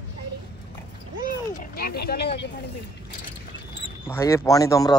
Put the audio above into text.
भाई ये पानी तो हम।